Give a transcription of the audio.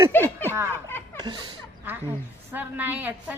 हा. सर नाही. चल.